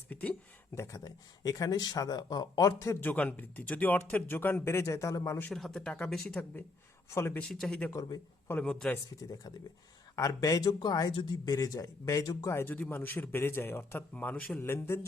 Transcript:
মুদ্রাস্ফীতি দেখা দেয়। এখানে অর্থের যোগান বৃদ্ধি, যদি অর্থের যোগান বেড়ে যায় তাহলে মানুষের হাতে টাকা বেশি থাকবে, ফলে বেশি চাহিদা করবে, ফলে মুদ্রাস্ফীতি দেখা দেবে। আর ব্যয়যোগ্য আয় যদি বেড়ে যায়, ব্যয়যোগ্য আয় যদি মানুষের বেড়ে যায়, অর্থাৎ মানুষের লেনদেন।